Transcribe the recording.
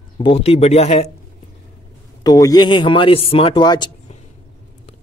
बहुत ही बढ़िया है। तो ये है हमारी स्मार्ट वॉच।